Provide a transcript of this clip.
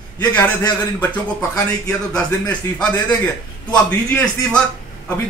ये कह रहे थे अगर इन बच्चों को पक्का नहीं किया तो 10 दिन में इस्तीफा दे देंगे, तो आप दीजिए इस्तीफा। अभी।